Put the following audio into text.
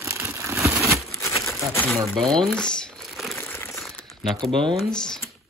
Got some more bones. Knuckle bones.